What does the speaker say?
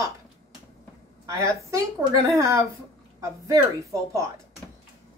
I think we're going to have a very full pot.